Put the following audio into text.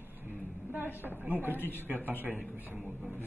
Дальше. Ну, критическое отношение ко всему.